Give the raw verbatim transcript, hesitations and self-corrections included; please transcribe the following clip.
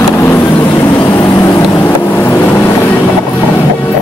(no speech)